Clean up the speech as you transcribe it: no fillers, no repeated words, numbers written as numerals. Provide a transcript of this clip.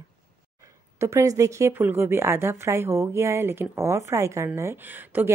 तो फ्रेंड्स देखिए फूलगोभी आधा फ्राई हो गया है, लेकिन और फ्राई करना है। तो।